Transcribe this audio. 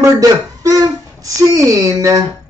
To 15.